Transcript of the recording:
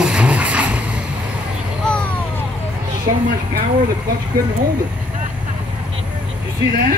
So much power, the clutch couldn't hold it. You see that?